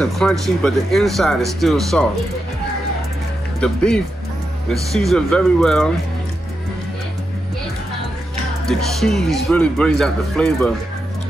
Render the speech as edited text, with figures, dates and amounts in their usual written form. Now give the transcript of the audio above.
And crunchy, but the inside is still soft. The beef is seasoned very well. The cheese really brings out the flavor.